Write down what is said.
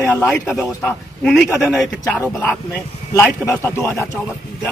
यहाँ लाइट का व्यवस्था उन्हीं का देना है कि चारों ब्लॉक में लाइट का व्यवस्था 2014।